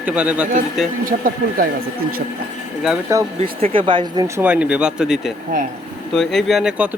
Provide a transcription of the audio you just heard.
পারে বাচ্চা দিতে? 3 সপ্তাহ ফুল টাইম আছে, 3 সপ্তাহ। গাভীটাও 20 থেকে 22 দিন সময় নেবে বাচ্চা দিতে। হ্যাঁ। তো এই বিয়ানে কত?